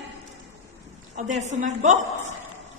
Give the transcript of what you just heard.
Av det som er godt.